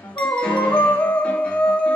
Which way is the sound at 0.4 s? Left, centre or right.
Left.